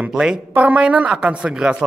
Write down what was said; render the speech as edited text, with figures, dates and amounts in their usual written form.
Gameplay, permainan akan segera selesai.